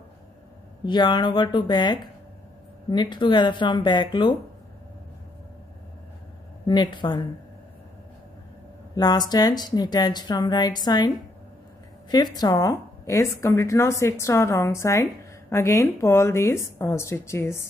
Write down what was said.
Yarn over to back, knit together from back loop, knit 1. Last edge, knit edge from right side. Fifth row is completed. Now sixth row wrong side. Again pull these all stitches.